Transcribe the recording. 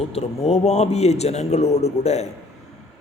மோவாபிய ஜனங்களோடு கூட.